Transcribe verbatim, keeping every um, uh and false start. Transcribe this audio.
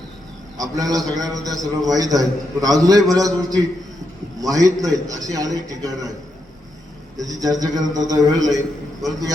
आपल्याला सगळ्यांना त्या सर्व माहीत आहेत, पण अजूनही बऱ्याच गोष्टी माहीत नाहीत, अशी अनेक ठिकाणं आहेत. त्याची चर्चा करत आता वेळ नाही, परंतु.